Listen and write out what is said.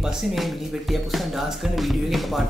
පස්සේ මේ මිනි පෙට්ටියක් උස්සන් ඩාන්ස් කරන වීඩියෝ එක එකපාරට.